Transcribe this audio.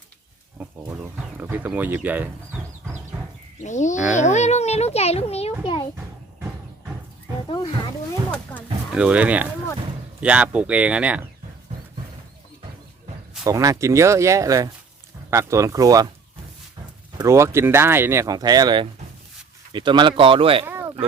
โอ้โหดูพี่สมวยหยิบใหญ่ นี่ เออ อุ้ยลูกนี้ลูกใหญ่ลูกนี้ลูกใหญ่ เดี๋ยวต้องหาดูให้หมดก่อนค่ะ ดูเลยเนี่ย ให้หมด หญ้าปลูกเองอะเนี่ย ของน่ากินเยอะแยะเลย ผักสวนครัว รั้วกินได้เนี่ยของแท้เลย มีต้นมะละกอด้วย แล้ว